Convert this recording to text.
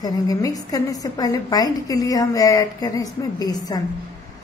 करेंगे। मिक्स करने से पहले बाइंड के लिए हम ऐड कर रहे हैं इसमें बेसन।